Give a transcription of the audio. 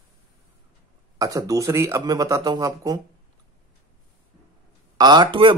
अच्छा, दूसरी अब मैं बताता हूं आपको, आठवें